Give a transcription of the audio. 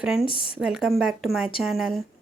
Friends, welcome back to my channel.